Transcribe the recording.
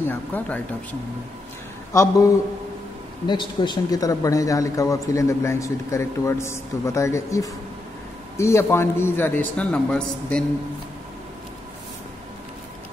आपका right option होगा। अब नेक्स्ट क्वेश्चन की तरफ बढ़े, जहां लिखा हुआ fill in the blanks with correct words। तो बताया गया if a upon b is a rational numbers then।